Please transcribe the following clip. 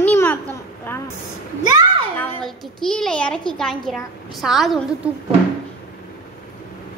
தண்ணி மாற்றணும். வேணாம். நான் உங்களுக்கு கீழே இறக்கி காமிக்கிறேன். சாது வந்து தூக்கு போகிறேன்.